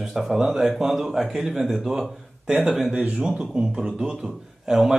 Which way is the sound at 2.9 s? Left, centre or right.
Right.